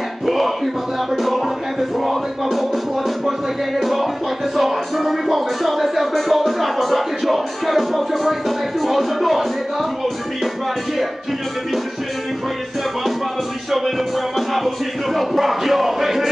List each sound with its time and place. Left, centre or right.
1.1 s music: centre
13.7 s music: centre